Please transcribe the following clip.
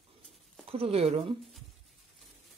Kuruluyorum.